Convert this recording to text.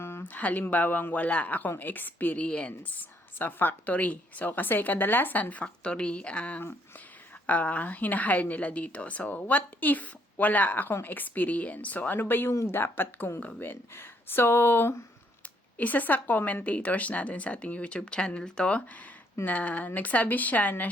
Halimbawang wala akong experience sa factory. So, kasi kadalasan factory ang hinahire nila dito. So, what if wala akong experience? So, ano ba yung dapat kong gawin? So, isa sa commentators natin sa ating YouTube channel to na nagsabi siya na